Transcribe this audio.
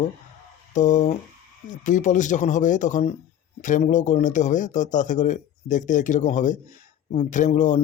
তো pre polish যখন হবে তখন ফ্রেমগুলো করে নিতে হবে, তো তাতে করে দেখতে একই রকম হবে ফ্রেমগুলো।